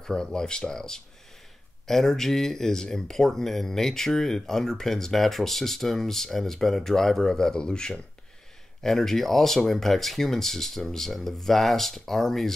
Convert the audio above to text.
Current lifestyles. Energy is important in nature. It underpins natural systems and has been a driver of evolution. Energy also impacts human systems and the vast armies